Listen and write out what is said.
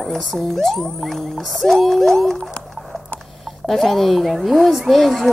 Listen to me sing. Okay, there you go, viewers. There's your